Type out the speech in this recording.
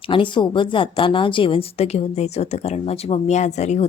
आणि सोबत जाताना जेवणसुद्धा घेऊन जायचं होतं, कारण माझी मम्मी आजारी होती.